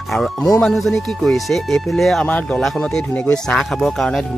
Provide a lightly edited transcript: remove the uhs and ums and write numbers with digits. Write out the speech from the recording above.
আৰু মোৰ মানুহজনী কি কৰিছে, এইফালে আমাৰ ডলাখনতে ধুনীয়াকৈ চাহ খাবৰ কাৰণে।